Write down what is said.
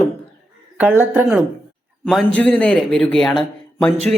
കള്ളത്തരങ്ങളും മഞ്ജുവിന് നേരെ വരികയാണ്. മഞ്ജുവിനെ.